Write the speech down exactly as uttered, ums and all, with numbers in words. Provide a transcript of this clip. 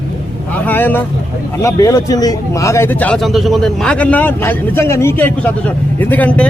ఆహా అన్న అన్న బెయిల్ వచ్చింది, మాకైతే చాలా సంతోషంగా ఉంది. మాకన్నా నా- నిజంగా నీకే ఎక్కువ సంతోషం, ఎందుకంటే.